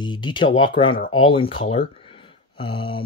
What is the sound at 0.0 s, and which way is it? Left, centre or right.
Speech, centre.